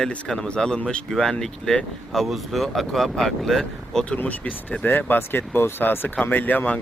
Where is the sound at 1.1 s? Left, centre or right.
Centre.